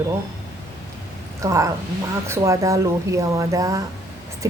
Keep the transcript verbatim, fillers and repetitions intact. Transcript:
ಕಾ ಮಾರ್ಕ್ಸ್ವಾದ, ಲೋಹಿಯಾವಾದ.